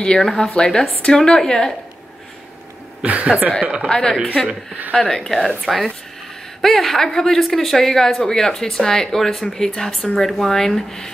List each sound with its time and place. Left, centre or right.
0.0 s speech: centre
3.1 s speech: right
3.9 s speech: centre